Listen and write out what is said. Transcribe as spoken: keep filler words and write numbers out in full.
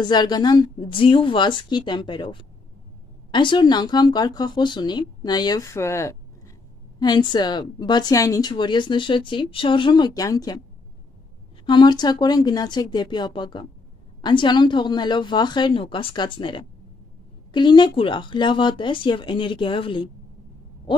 Կզարգանան ձիու վազքի տեմպերով։ Այսօրն անգամ կարգախոս ունի, նաև հենց բացի այն ինչ որ ես նշեցի, շարժումը կյանք է։ Համարձակորեն գնացեք դեպի ապագա, անցյալում թողնելով վախերն ու կասկածները։ Կլինեք ուրախ, լավատես և էներգիայով լի։